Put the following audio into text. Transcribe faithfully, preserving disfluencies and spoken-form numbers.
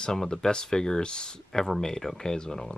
Some of the best figures ever made, okay, is what I want.